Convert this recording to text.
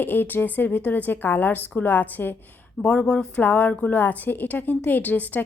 এই ড্রেসের ভেতরে যে কালার্সগুলো আছে, বড় বড় ফ্লাওয়ারগুলো আছে, এটা কিন্তু এই ড্রেসটা।